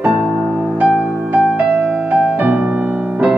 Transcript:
(no speech)